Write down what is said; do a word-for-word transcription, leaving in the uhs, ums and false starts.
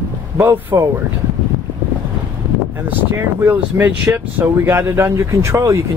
Bow forward. And the steering wheel is midship, so we got it under control. You can